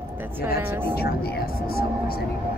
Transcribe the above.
That's what I was. That's a feature on the S, the silvers anyway.